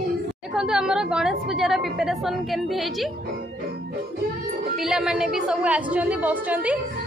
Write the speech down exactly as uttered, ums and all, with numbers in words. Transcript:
ଦେଖନ୍ତୁ, ଆମର ଗଣେଶ ପୂଜାର ପ୍ରିପାରେସନ୍ କେମିତି ହେଇଛି। ପିଲାମାନେ ବି ସବୁ ଆସିଛନ୍ତି, ବସିଛନ୍ତି।